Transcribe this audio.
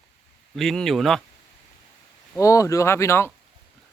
ลิ้นอยู่เนาะ โอ้ดูครับพี่น้อง